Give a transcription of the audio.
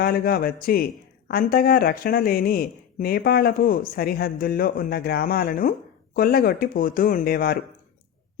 వచ్చి అంతగా రక్షణ లేని నేపాళపు సరిహద్దుల్లో ఉన్న గ్రామాలను కొల్లగొట్టి పోతూ ఉండేవారు.